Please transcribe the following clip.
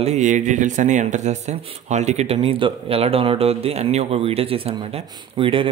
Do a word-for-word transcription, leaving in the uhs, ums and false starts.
ఏ details అని enter చేస్తే hall ticket అన్ని ఎలా డౌన్లోడ్ అవుద్ది అన్నీ ఒక వీడియో చేశాను అనమాట. వీడియో.